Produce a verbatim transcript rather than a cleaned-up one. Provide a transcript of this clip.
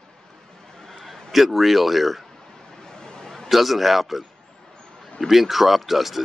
Get real here. Doesn't happen. You're being crop dusted.